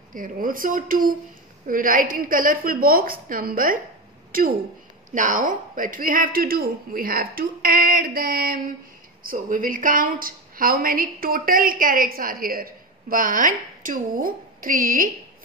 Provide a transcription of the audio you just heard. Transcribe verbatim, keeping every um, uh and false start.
There are also two. We will write in colorful box number two. Now what we have to do? We have to add them. So we will count how many total carrots are here. one, two, three,